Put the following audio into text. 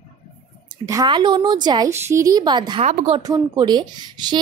ঢাল অনুযায়ী সিঁড়ি বা ধাপ গঠন করে।